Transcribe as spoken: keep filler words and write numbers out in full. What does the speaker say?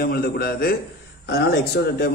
எழுதக்கூடாது. அதனால் எக்ஸோட டேர்ம்.